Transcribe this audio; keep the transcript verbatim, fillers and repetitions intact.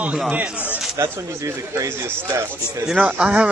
That's when you do the craziest stuff because You know, I have.